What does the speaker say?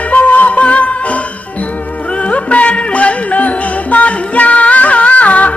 บัวบึง หรือเป็นเหมือนหนึ่งต้นหญ้า